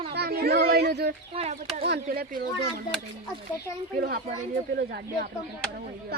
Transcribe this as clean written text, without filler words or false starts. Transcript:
નવાઈનો જોડ. ઓન પેલો જો મને બતાવી દીધો. પેલો હાથ બતાવી દીધો, પેલો જાડો આપણે કરો હોય.